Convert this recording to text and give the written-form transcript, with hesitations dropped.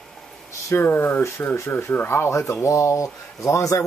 Sure. I'll hit the wall as long as I